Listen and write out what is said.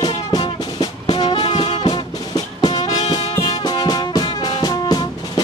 (no speech)